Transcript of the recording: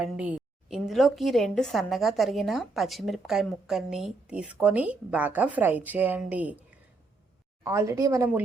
ఇందులోకి 2 సన్నగా తరిగిన పచ్చిమిరపకాయ ముక్కల్ని తీసుకొని బాగా ఫ్రై చేయండి. ఆల్రెడీ మనం